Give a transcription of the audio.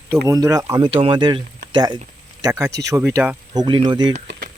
তো বন্ধুরা, আমি তোমাদের দেখাচ্ছি ছবিটা হুগলি নদীর।